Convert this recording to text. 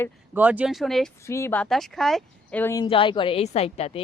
গর্জন শুনে ফ্রি বাতাস খায় এবং এনজয় করে এই সাইডটাতে।